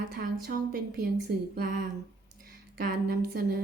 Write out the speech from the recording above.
ทางช่องเป็นเพียงสื่อกลาง การนำเสนอ